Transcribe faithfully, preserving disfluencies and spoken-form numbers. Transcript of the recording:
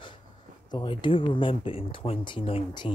Though I do remember in twenty nineteen.